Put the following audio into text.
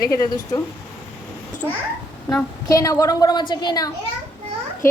রেখে দে দুষ্টু। না, খেয়ে নাও, গরম গরম আছে, খেয়ে নাও।